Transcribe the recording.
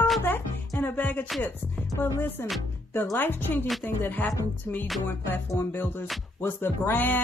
All that and a bag of chips. But listen, the life-changing thing that happened to me during Platform Builders was the brand.